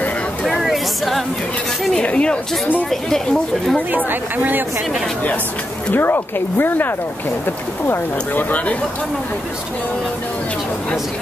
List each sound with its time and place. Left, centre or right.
0.5 s speech: centre
2.0 s speech: left
3.9 s speech: right
5.9 s speech: left
8.4 s speech: left